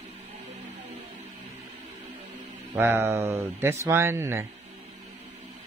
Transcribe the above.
Well, this one.